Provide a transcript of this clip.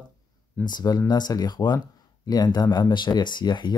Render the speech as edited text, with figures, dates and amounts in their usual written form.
بالنسبة للناس الإخوان اللي عندها مع مشاريع سياحية.